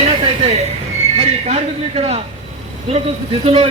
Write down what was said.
అయినట్టయితే మరి కార్మికులు ఇక్కడ దురదృష్ట స్థితిలో.